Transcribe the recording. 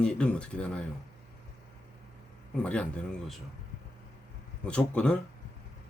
이러면 어떻게 되나요? 그럼 말이 안 되는 거죠. 뭐 조건을.